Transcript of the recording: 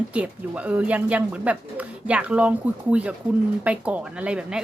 เก็บอยู่อะเออยังเหมือนแบบอยากลองคุยคุยกับคุณไปก่อนอะไรแบบนี้